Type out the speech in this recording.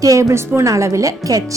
Table spoon അളവിൽ.